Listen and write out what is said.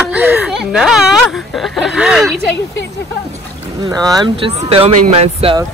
No. No, you take a picture. No, I'm just filming myself.